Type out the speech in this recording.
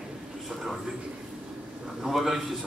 Ça peut arriver. Mais on va vérifier ça.